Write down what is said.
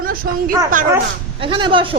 কোনো সঙ্গীত পারো না, এখানে বসো।